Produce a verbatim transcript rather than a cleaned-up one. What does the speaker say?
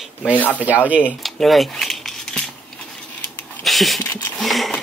មិនអត់ប្រយោជន៍ទេហ្នឹងហើយ។